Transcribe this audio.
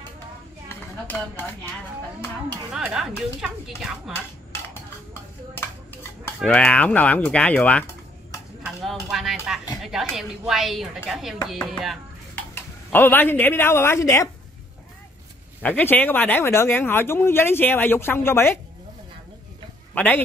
Nấu cơm rồi ở nhà tự nấu. Nói rồi đó thằng Dương sống chi cho ổng mà. Rồi ổng đâu ổng vô cá vô ba. Thằng ơn qua nay người ta chở heo đi quay, người ta chở heo gì à. Ủa bà ba xinh đẹp đi đâu bà ba xinh đẹp? Rồi cái xe của bà để ngoài đường kìa, hồi chúng lấy xe bà dục xong cho biết. Bà để.